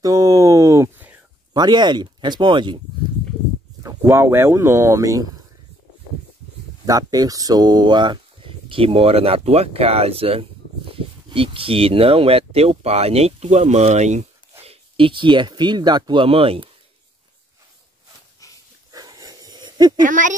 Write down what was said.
Marielle, responde. Qual é o nome da pessoa que mora na tua casa e que não é teu pai nem tua mãe e que é filho da tua mãe? É Maria.